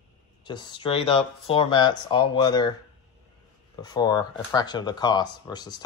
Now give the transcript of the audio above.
Just straight up floor mats, all weather, but for a fraction of the cost versus